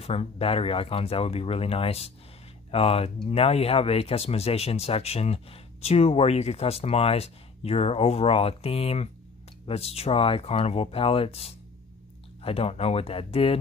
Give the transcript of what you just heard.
Different battery icons, that would be really nice. Now you have a customization section too, where you could customize your overall theme. Let's try Carnival Palettes. I don't know what that did.